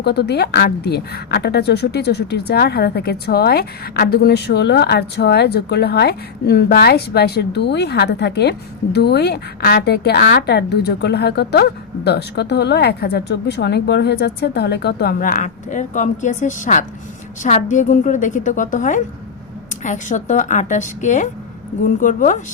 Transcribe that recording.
কত দিয়ে? 8 দিয়ে। 8 8 64, 64-র 4, হাতে থাকে 6, 8 দুগুণে 16 আর 6 যোগ করলে হয় 22, 22-এর 2, হাতে থাকে 2, 8 একে 8 আর 2 যোগ করলে হয় কত? 10। কত হলো? 1024। অনেক বড় হয়ে যাচ্ছে। তাহলে কত আমরা 8-এর কম কি আছে? 7। 7 দিয়ে গুণ করে দেখি তো কত হয়। 128কে গুণ করব।